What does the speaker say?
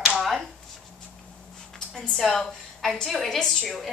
Odd. And so I do, it is true.